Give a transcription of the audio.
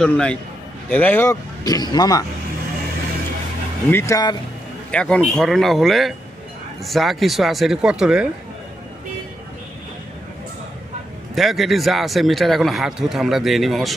নাই। যাই হোক মামা, মিটার এখন ঘটনা হলে যা কিছু আছে এটি কত রে? দেখ এটি যা আছে মিটার এখন হাত হুত আমরা দেইনি মামা।